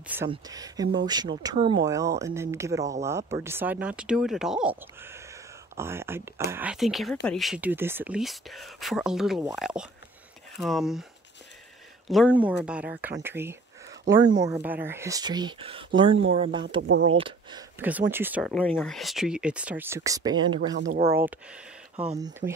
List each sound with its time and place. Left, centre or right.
0.3 s speech: centre
12.1 s speech: centre; by 16.6 s right
16.8 s speech: right
17.2 s speech: centre
20.9 s speech: right